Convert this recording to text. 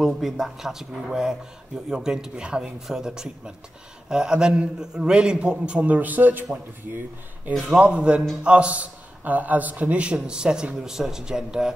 Will be in that category where you're going to be having further treatment. And then really important from the research point of view is rather than us as clinicians setting the research agenda,